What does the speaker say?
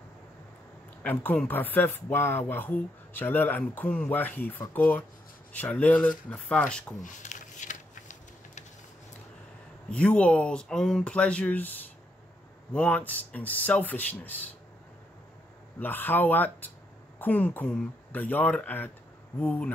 Amkum pafef wa wahu shalel amkum wahi fakor shalel nafashkum. You all's own pleasures, wants, and selfishness. Lahawat kumkum dayar at wu.